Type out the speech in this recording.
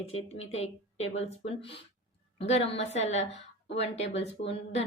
मी इथे 1 टेबलस्पून गरम मसाला, 1 टेबलस्पून.